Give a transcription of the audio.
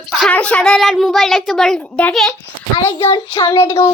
সারা সারা রাত মোবাইল দেখতে পারে, দেখে আরেকজন সামনে দিকে।